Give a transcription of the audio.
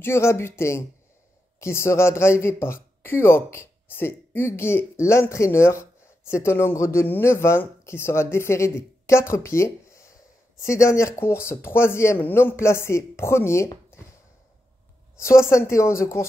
Durabutin, qui sera drivé par Kuok. C'est Huguet l'entraîneur. C'est un hongre de 9 ans qui sera déféré des 4 pieds. Ses dernières courses, 3e non placé, 1er. 71 courses.